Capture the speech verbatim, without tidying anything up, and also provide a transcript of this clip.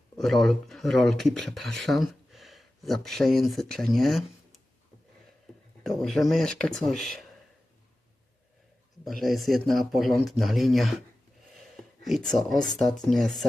Rol, rolki, przepraszam, za przejęzyczenie. Dołożymy jeszcze coś. Chyba że jest jedna porządna linia. I co ostatnie?